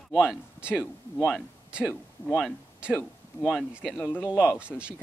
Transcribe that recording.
1, 2, 1, 2, 1, 2, 1. He's getting a little low, so she